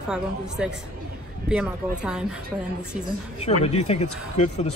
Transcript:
5 1v6 being my goal time by the end of the season. Sure, but do you think it's good for the